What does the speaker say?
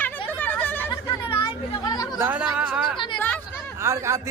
না না, আর।